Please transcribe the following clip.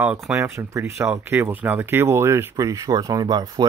Solid clamps and pretty solid cables. Now the cable is pretty short. It's only about a foot.